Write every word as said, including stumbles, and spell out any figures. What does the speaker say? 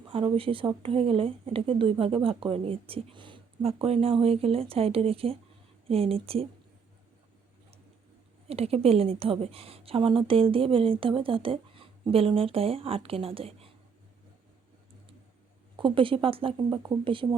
আরও বেশি সফট হয়ে গেলে এটাকে দুই ভাগে ভাগ করে নিচ্ছি। ভাগ করে নেওয়া হয়ে গেলে সাইডে রেখে নিয়ে নিচ্ছি। এটাকে বেলে নিতে হবে, সামান্য তেল দিয়ে বেলে নিতে হবে যাতে বেলুনের গায়ে আটকে না যায়। খুব বেশি পাতলা কিংবা খুব বেশি।